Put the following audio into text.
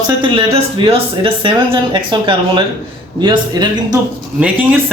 সবচাইতে latest viewers, এটা 7 gen X1 কার্বনের ভিউয়ার্স। এটা কিন্তু মেকিং এর।